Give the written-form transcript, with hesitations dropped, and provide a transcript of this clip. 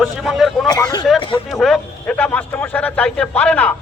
পশ্চিমবঙ্গের কোনো মানুষের ক্ষতি হোক এটা মাস্টারমশাইরা চাইতে পারে না।